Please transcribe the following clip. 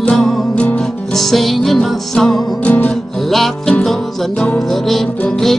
Along, singing my song, laughing 'cause I know that it won't take.